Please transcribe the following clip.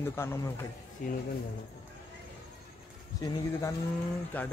दुकानों में भाई। चीनी की दुकान क्या।